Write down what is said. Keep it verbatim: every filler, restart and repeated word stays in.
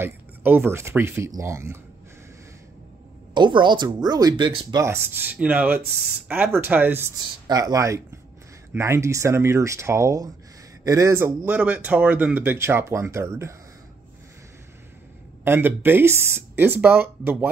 Like over three feet long. Overall, it's a really big bust. You know, it's advertised at like ninety centimeters tall. It is a little bit taller than the Big Chop one third. And the base is about the